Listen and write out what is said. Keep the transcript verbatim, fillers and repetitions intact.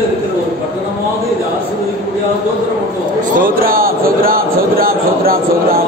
இருக்கிற ஒரு பட்டணமாக இதை ஆசீர்வதிக்க முடியாத தோத்திரம் பண்ணுவோம். ஸ்தோத்ரம், ஸ்தோத்ரம், ஸ்தோத்ரம், ஸ்தோத்ரம், ஸ்தோத்ரம்.